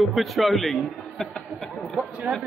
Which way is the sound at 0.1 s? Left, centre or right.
Centre.